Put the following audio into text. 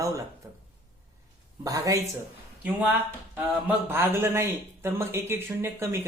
लागतं, भागायचं किंवा मग भागलं नाही तर मग एक एक शून्य कमी.